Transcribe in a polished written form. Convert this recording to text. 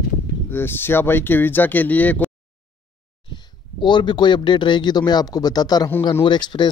सिया भाई के वीज़ा के लिए। और भी कोई अपडेट रहेगी तो मैं आपको बताता रहूँगा। नूर एक्सप्रेस।